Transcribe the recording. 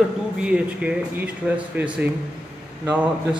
2 BHK east-west facing. Now this